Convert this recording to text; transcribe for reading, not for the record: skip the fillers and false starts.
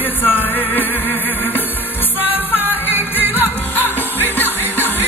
ใจ สามมาอีกทีละ